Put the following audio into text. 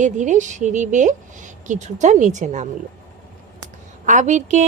ধীরে সিঁড়ি বেয়ে কিছুটা নিচে নামলো। আবিরকে।